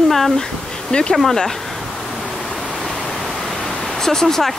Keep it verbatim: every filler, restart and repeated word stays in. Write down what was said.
Men nu kan man det. Så som sagt,